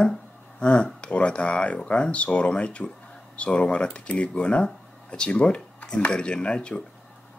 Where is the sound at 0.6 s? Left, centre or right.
Left.